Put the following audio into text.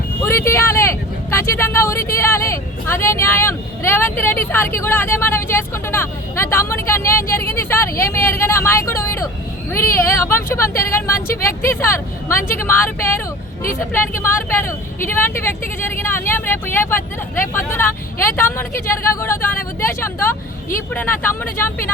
ఉరి తీయాలి, ఖచ్చితంగా ఉరి తీయాలి, అదే న్యాయం. రేవంత్ రెడ్డి సార్కి కూడా అదే మనవి చేసుకుంటున్నా. నా తమ్మునికి అన్యాయం జరిగింది సార్. ఏమి ఎరగని అమాయకుడు వీడు, వీడి అభంశుభం తిరగని మంచి వ్యక్తి సార్. మంచికి మారు పేరు, డిసిప్లిన్ కి మారు పేరు. ఇటువంటి వ్యక్తికి జరిగిన అన్యాయం రేపు పొద్దున ఏ తమ్మునికి జరగకూడదు అనే ఉద్దేశంతో ఇప్పుడు నా తమ్ముని చంపిన.